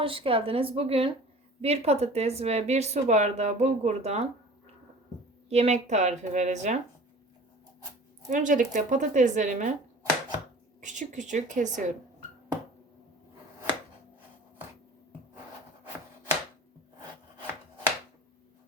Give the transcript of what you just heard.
Hoş geldiniz. Bugün bir patates ve bir su bardağı bulgurdan yemek tarifi vereceğim. Öncelikle patateslerimi küçük küçük kesiyorum.